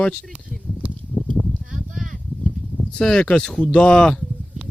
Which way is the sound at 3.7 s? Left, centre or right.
Left.